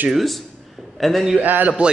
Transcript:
Shoes, and then you add a